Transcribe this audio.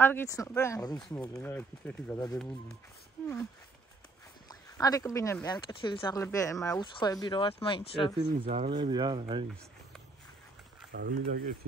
არ გიცნობენ? არ ვიცნობენ რა, ერთი ფეხი გადადებულია. არ იკბინებიან, კეთილი ძაღლები არიან, მაგრამ უცხოები რო ვართ მაინც რა. კეთილი ძაღლები არა, აი ეს. ძაღლი და კეთილი.